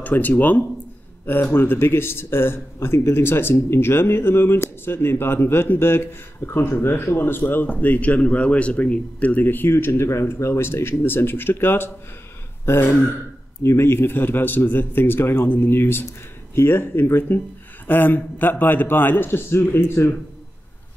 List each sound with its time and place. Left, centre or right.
0.0 s a man's voice: left